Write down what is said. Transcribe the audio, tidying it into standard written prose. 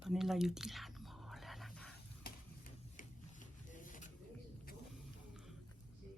ตอนนี้เราอยู่ที่ร้านหมอแล้วนะคะ